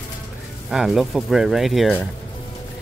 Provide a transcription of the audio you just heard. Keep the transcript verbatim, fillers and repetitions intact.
Ah, loaf of bread right here.